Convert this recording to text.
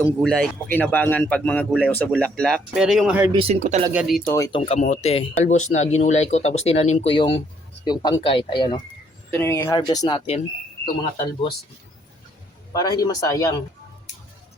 Yung gulay, pakinabangan pag mga gulay o sa bulaklak. Pero yung harvestin ko talaga dito, itong kamote. Talbos na ginulay ko, tapos tinanim ko yung pangkay. Ayan o. Ito na yung i-harvest natin, itong mga talbos. Para hindi masayang.